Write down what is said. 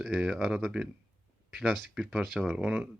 Arada bir plastik bir parça var. Onu